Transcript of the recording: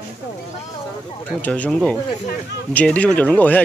Muaj cov zoo nkauj, ntses twb tsis muaj cov zoo nkauj thiab.